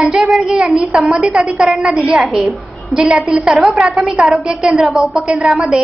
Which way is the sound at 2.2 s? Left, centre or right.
Centre.